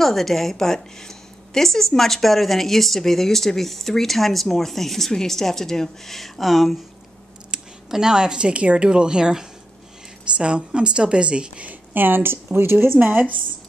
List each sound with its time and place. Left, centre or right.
0.0 s a woman's voice: centre
7.5 s a woman's voice: centre
11.9 s a woman's voice: right